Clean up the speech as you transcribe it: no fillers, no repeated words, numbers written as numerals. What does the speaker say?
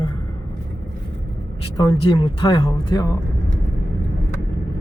Tsis tau ncig mus thaij hauv thiab os.